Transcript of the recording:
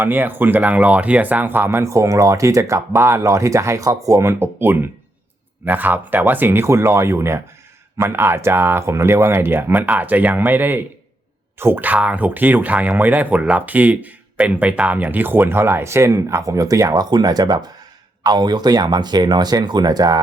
อนนี้คุณกำลังรอที่จะสร้างความมั่นคงรอที่จะกลับบ้านรอที่จะให้ครอบครัวมันอบอุ่น นะครับ แต่ว่าสิ่งที่คุณรออยู่เนี่ย มันอาจจะผมต้องเรียกว่าไงเดียมันอาจจะยังไม่ได้ ถูกทางถูกที่ถูกทางยังไม่ได้ผลลัพธ์ที่เป็นไปตามอย่างที่ควรเท่าไหร่ เช่นผมยกตัวอย่างว่าคุณอาจจะแบบ เอายกตัวอย่างบางเคสเนาะเช่นคุณอาจจะ